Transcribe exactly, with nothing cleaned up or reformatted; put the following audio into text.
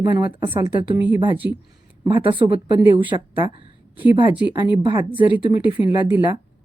बनवत असाल तर तुम्ही ही भाजी भातासोबत पण देऊ शकता. ही भाजी आणि भात जरी तुम्ही टिफिनला दिला.